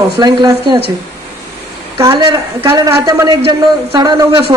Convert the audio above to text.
Offline class ક્યાં છે? કાલે રાતે મને એક જણનો 9:30 ફોન.